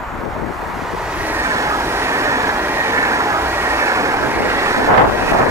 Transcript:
(no speech)